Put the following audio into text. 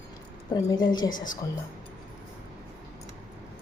ప్రమిదలు చేసేసుకుందాం.